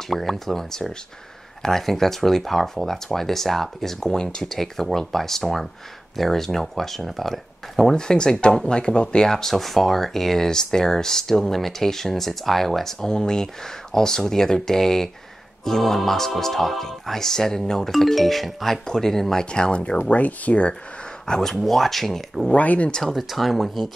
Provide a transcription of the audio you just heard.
To your influencers. And I think that's really powerful. That's why this app is going to take the world by storm. There is no question about it. Now, one of the things I don't like about the app so far is there's still limitations. It's iOS only. Also, the other day, Elon Musk was talking. I set a notification. I put it in my calendar right here. I was watching it right until the time when he